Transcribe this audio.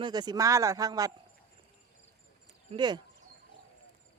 นุ้ยก็สิมาแล้วทางวัด นี่เด้